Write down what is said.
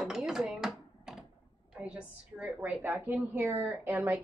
I'm using, I just screw it right back in here, and my